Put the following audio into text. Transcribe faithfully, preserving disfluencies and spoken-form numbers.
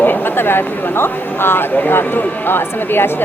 ပတ်သက်ပဲဖြစ်ဖြစ်ပေါ့နော်အာသူတို့အဆင်မပြေတာရှိ။